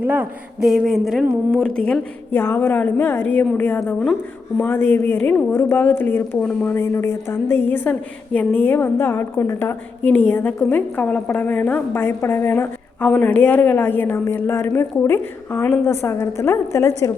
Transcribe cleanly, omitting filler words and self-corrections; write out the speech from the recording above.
தேவேந்திரன் மும்மூர்த்திகள் யாவராலுமே அறிய முடியாதவனும் உமாதேவியரின் ஒரு பாகத்தில் இருப்பவனுமான என்னுடைய தந்தை ஈசன் என்னையே வந்து ஆட்கொண்டுட்டான். இனி எதற்குமே கவலைப்பட வேணாம், பயப்பட வேணாம். அவன் அடியார்களாகிய நாம் எல்லாருமே கூடி ஆனந்த சாகரத்தில் திளைச்சிருப்போம்.